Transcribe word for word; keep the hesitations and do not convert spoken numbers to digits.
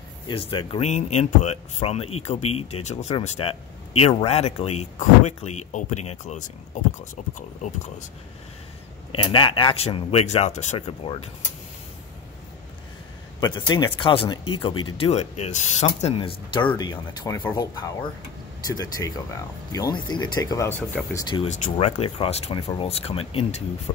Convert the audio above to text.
Is the green input from the Ecobee digital thermostat erratically, quickly opening and closing. Open, close, open, close, open, close. And that action wigs out the circuit board. But the thing that's causing the Ecobee to do it is something is dirty on the twenty-four volt power to the Taco valve. The only thing the Taco valve is hooked up is to is directly across twenty-four volts coming into